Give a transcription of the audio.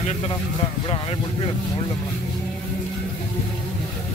ഇവിടെ ആളെ പൊളിപ്പില്ല മുകളിൽ നമ്മളെ.